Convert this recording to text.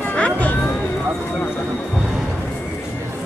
Antes.